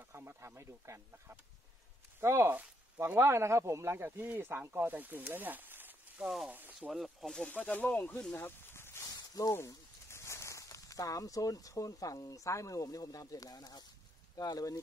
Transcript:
เข้ามาทำให้ดูกันนะครับ ก็หวังว่านะครับผมหลังจากที่สางกอแต่งกิ่งแล้วเนี่ย ก็สวนของผมก็จะโล่งขึ้นนะครับ โล่ง3โซนฝั่งซ้ายมือผมนี่ผมทำเสร็จแล้วนะครับ ก็เลยวันนี้